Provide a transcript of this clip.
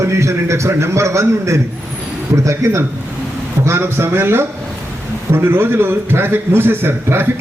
Pollution ఇండెక్స్లో number 1 ఉండేది, ఇప్పుడు తగ్గిందనుకో. ఒకనొక సమయంలో కొన్ని రోజులు ట్రాఫిక్ మూసేశారు. ట్రాఫిక్.